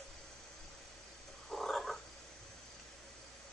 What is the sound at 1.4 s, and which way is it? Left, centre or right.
Frog, centre.